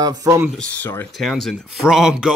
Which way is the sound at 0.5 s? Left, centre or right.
Centre.